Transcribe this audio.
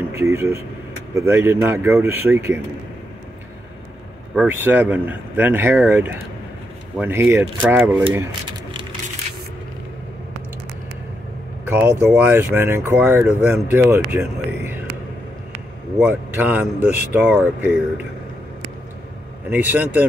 Jesus, but they did not go to seek him. Verse 7, Then Herod, when he had privately called the wise men, inquired of them diligently what time the star appeared. And he sent them